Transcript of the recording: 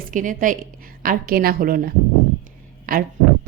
স্কিনে, তাই আর কেনা হলো না। আর।